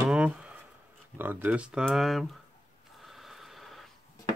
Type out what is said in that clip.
No, not this time.